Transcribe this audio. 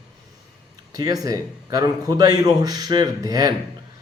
ঠিক আছে? কারণ খোদাই রহস্যের ধ্যান।